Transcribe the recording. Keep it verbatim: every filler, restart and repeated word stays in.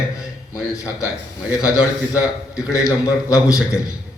म्हणजे शाखा आहे, म्हणजे एखाद्या वेळेस तिचा तिकडे नंबर लागू शकेल.